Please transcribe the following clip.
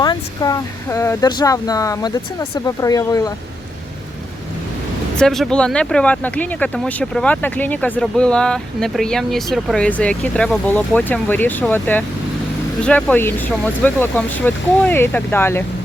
Луганська державна медицина себе проявила. Це вже була не приватна клініка, тому що приватна клініка зробила неприємні сюрпризи, які треба було потім вирішувати вже по-іншому, з викликом швидкої і так далі.